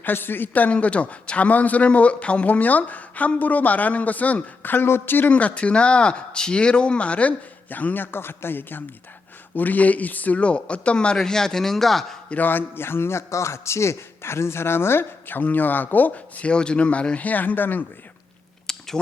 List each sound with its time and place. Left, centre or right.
0.0 s a man's voice: left
5.3 s speech: left
9.6 s speech: left; by 12.1 s centre
12.3 s a man's voice: left
18.6 s a sound: centre